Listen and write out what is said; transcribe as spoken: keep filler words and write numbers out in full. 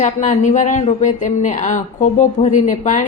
શાપના નિવારણ રૂપે તેમને આ ખોબો ભરીને પાણી.